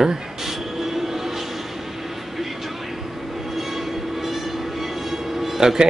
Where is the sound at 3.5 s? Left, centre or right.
Centre.